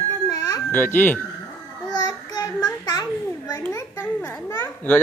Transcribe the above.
Gỡ chi? Gỡ cái móng tay thì vẫn nó tăng nữa nó. Gỡ.